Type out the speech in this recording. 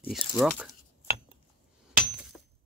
This rock.